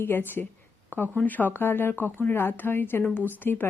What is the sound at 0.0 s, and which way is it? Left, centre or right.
Speech, left.